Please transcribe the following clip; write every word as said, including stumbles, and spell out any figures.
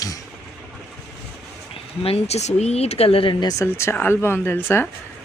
మంచి sweet colour అండి, అసలు చాలా బాగుంది తెలుసా.